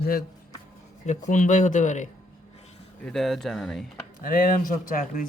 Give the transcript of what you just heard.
এটা কোন ভাই হতে পারে? এটা জানা নাই। আরে এরম সব চাকরি।